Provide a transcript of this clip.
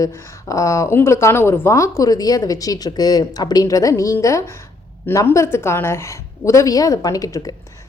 உங்களுக்கான ஒரு வாக்குறுதியை அதை வச்சிட்ருக்கு அப்படின்றத நீங்கள் நம்புறதுக்கான உதவியை அது பண்ணிக்கிட்டு இருக்கு.